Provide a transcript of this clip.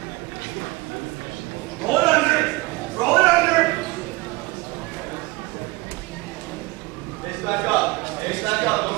Roll it under. Roll it under. Face back up. Face back up.